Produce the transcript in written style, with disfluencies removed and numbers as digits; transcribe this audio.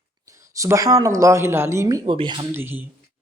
சுபஹானல்லாஹில் அலீமி வபிஹம்திஹி.